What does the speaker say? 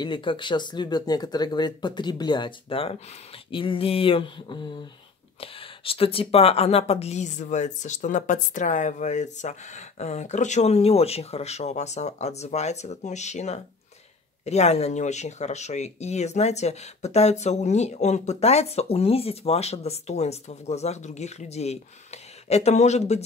Или, как сейчас любят некоторые говорить, потреблять, да, или что типа она подлизывается, что она подстраивается. Короче, он не очень хорошо о вас отзывается, этот мужчина. Реально не очень хорошо. И знаете, он пытается унизить ваше достоинство в глазах других людей. Это может быть.